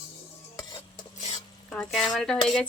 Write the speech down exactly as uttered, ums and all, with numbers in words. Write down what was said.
আমার ক্যারামেলটা হয়ে গেছে।